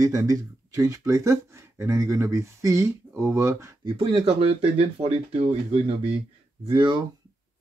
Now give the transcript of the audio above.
This and this change places, and then it's going to be C over, you put in the calculator, tangent 42 is going to be 0.